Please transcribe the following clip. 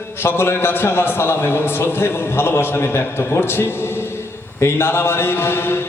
সকলের কাছে আমার সালাম এবং শ্রদ্ধা এবং ভালোবাসা আমি ব্যক্ত করছি। এই নানাবাড়ির।